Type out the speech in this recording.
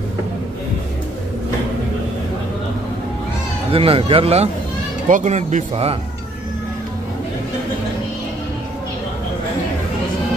இது என்ன Kerala coconut FIFA?